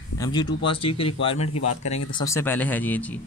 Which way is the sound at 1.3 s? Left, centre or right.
Left.